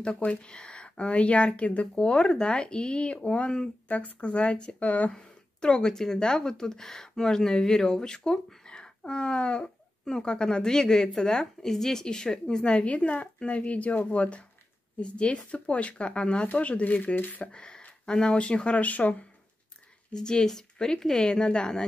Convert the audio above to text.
Такой яркий декор, да, и он, так сказать, трогательный, да, вот тут можно веревочку, ну, как она двигается, да, здесь еще, не знаю, видно на видео, вот, здесь цепочка, она тоже двигается, она очень хорошо здесь приклеена, да, она.